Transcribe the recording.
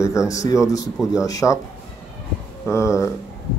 You can see all these people, they are sharp.